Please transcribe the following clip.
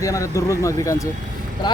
येणाऱ्या दररोज नागरिकांचं. तर.